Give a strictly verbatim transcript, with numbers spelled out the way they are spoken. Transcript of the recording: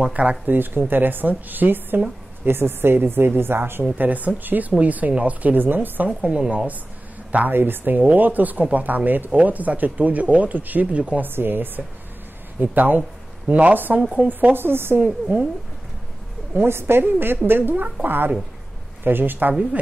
Uma característica interessantíssima. Esses seres, eles acham interessantíssimo isso em nós, porque eles não são como nós, tá? Eles têm outros comportamentos, outras atitudes, outro tipo de consciência. Então, nós somos como se fosse assim, um, um experimento dentro de um aquário que a gente está vivendo.